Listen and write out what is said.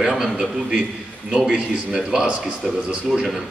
Verjamem, da tudi mnogih izmed vas, ki ste v zasluženem.